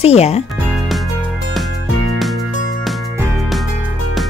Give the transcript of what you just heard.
See ya!